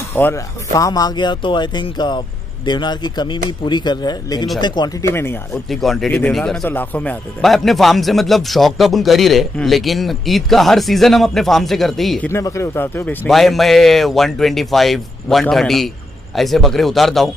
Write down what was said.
और फार्म आ गया तो I think Deonar की कमी भी पूरी कर रहे हैं, लेकिन उतने क्वांटिटी में नहीं आ रहे। उतनी क्वांटिटी में नहीं। देवनार में तो लाखों में आते थे। भाई अपने फार्म से मतलब शौक तो अपन कर ही रहे, लेकिन ईद का हर सीजन हम अपने फार्म से करते ही है। कितने बकरे उतारते हो बेचने? भाई मैं 125, 130 ऐसे बकरे उतारता हूँ।